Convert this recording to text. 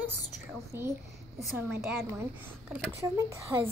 This trophy, this one my dad won. Got a picture of my cousin.